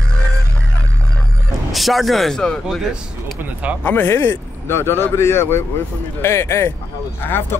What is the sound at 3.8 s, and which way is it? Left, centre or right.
Speech, left.